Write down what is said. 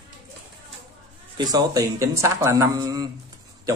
Cái số tiền chính xác là 50.